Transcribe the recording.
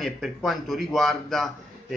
E per quanto riguarda